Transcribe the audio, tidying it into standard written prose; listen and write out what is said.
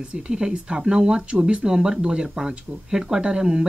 ठीक है, स्थापना हुआ 24 नवंबर 2005 को। हेडक्वार्टर है मुंबई।